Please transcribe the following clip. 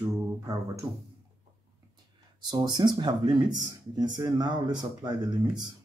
To pi over 2. So since we have limits, we can say now let's apply the limits.